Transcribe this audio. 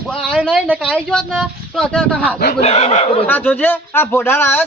આવ્યો નહીં ને કાંઈ જોત ને તો અત્યારે તો હાજરી બની ગયો મોટો બધો. આ જોજે, આ ભોડાળ આવ્યો.